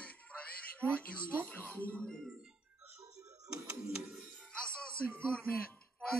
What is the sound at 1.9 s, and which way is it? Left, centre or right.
Speech, centre.